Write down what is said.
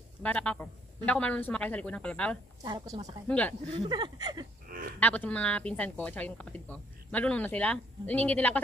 Bata pa ako. Hindi ako marunong sumakay sa likod ng kalabaw. Sa harap ko sumasakay. Hindi. Tapos yung mga pinsan ko, tsaka yung kapatid ko, marunong na sila. Iniinggit nila ako.